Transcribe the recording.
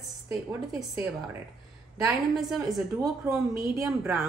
What do they say about it? Dynamism is a duochrome medium brown.